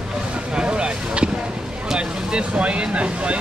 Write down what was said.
来，好来，好来，像这山烟来，山。